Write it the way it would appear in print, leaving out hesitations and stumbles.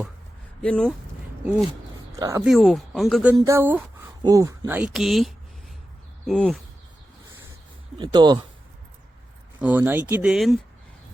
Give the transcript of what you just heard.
Yan oh. Oh, grabe oh. Ang gaganda oh. Oh, Nike. Oh. Ito. Oh, Nike din.